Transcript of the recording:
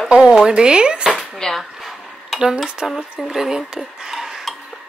Oh, ¿it is? Yeah. ¿Dónde están los ingredientes?